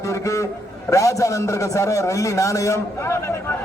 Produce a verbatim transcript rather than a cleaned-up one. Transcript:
இருக்கு. ராஜா நண்பர்கள் சார் ஒரு வெள்ளி நாணயம்.